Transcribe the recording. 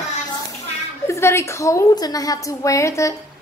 It's very cold and I have to wear the.